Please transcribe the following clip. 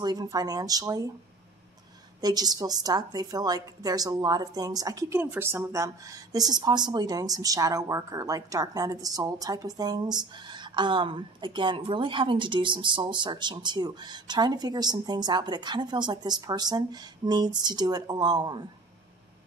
Even financially. They just feel stuck. They feel like there's a lot of things. I keep getting for some of them, this is possibly doing some shadow work or like dark night of the soul type of things. Again, really having to do some soul searching too, trying to figure some things out, but it kind of feels like this person needs to do it alone.